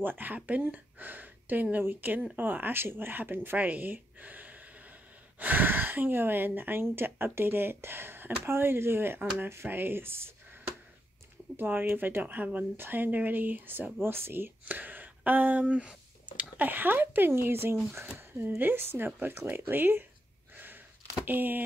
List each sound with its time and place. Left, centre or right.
0.0 s speech: right
11.5 s speech: right
20.5 s a sound: right
21.3 s speech: right